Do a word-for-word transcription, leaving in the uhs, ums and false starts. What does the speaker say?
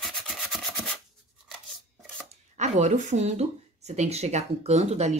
Agora, o fundo, você tem que chegar com o canto da